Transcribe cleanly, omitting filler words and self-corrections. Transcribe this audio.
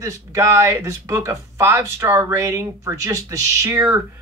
This book a 5-star rating for just the sheer